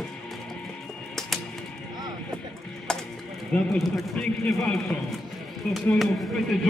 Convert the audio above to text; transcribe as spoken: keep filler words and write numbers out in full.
Za to, że tak pięknie walczą, stosują chwyty.